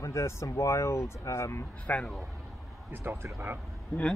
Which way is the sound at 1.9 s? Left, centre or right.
Left.